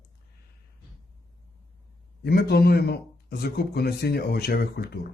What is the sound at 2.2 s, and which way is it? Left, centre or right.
Speech, left.